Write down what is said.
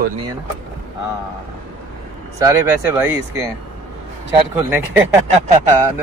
खोलनी है ना। हाँ, सारे पैसे भाई इसके हैं छत खोलने के।